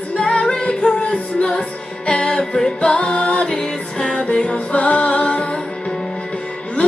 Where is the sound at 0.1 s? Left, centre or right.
Left.